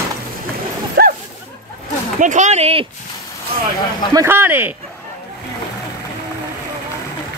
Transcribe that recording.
Makani! Makani!